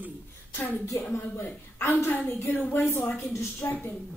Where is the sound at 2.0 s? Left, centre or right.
Left.